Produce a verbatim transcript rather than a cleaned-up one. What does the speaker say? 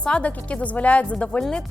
Посадок, які дозволяють задовольнити.